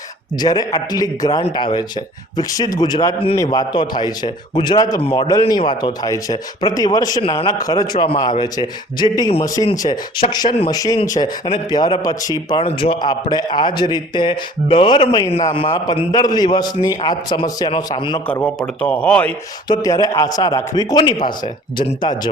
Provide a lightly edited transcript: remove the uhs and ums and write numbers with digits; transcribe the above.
જ્યારે આટલી ગ્રાન્ટ આવે છે, વિકસિત ગુજરાતની વાતો થાય છે, ગુજરાત મોડલની વાતો થાય છે, પ્રતિવર્ષ નાણાં ખર્ચવામાં આવે છે, જેટિંગ મશીન છે, સક્શન મશીન છે, અને ત્યાર પછી પણ જો આપણે આ જ રીતે દર મહિનામાં 15 દિવસની આ જ સમસ્યાનો સામનો કરવો પડતો હોય તો ત્યારે આશા રાખવી કોની પાસે? જનતા.